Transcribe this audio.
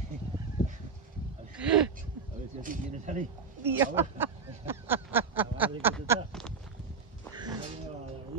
A ver si así quiere salir. Dios. La madre que te está.